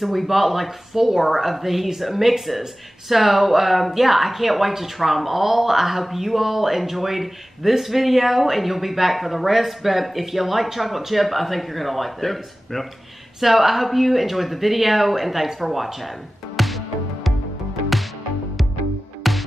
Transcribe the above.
So we bought like 4 of these mixes. So yeah, I can't wait to try them all. I hope you all enjoyed this video and you'll be back for the rest. But if you like chocolate chip, I think you're gonna like these. Yep. So I hope you enjoyed the video and thanks for watching.